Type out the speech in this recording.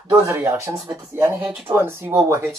Those reactions with NH2 and COOH.